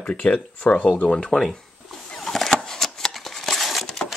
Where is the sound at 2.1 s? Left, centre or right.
Centre.